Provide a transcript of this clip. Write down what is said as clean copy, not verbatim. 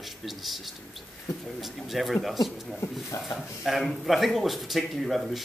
Business systems. So it was ever thus, wasn't it? But I think what was particularly revolutionary